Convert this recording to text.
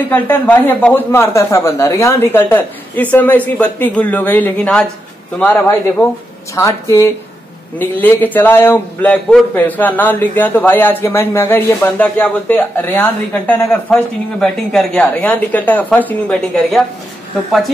Rickelton भाई ये बहुत मारता था बंदा, रियान रिकल्टन। इस समय इसकी बत्ती गुल हो गई, लेकिन आज तुम्हारा भाई देखो छांट के लेके चला आया हूँ ब्लैक बोर्ड पे, उसका नाम लिख दिया। तो भाई आज के मैच में अगर ये बंदा क्या बोलते हैं रियान रिकल्टन अगर फर्स्ट इनिंग में बैटिंग कर गया, Ryan Rickelton first inning batting कर गया तो 25।